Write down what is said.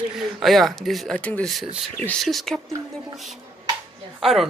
Oh yeah, I think this is this Captain Nibbles? Yes. I don't